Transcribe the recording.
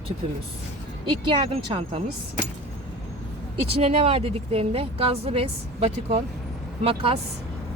Tüpümüz. İlk yardım çantamız. İçine ne var dediklerinde gazlı bez, batikon, makas,